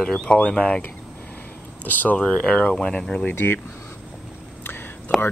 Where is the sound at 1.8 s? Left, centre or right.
Left.